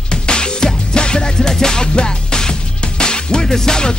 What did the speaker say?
Tap, tap, tap, tap, tap, back. With the summer.